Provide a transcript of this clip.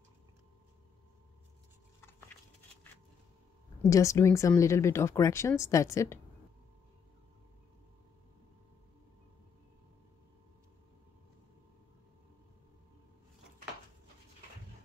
Just doing some little bit of corrections, that's it.